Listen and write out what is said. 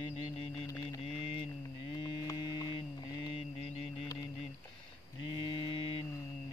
Din din din din din din din din din din din din.